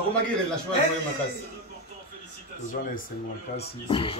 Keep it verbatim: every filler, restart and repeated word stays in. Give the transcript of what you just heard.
Akomaki relâchement ya makasi. Toza na esengo makasi.